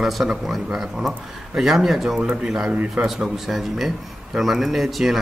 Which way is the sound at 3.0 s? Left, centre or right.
Centre.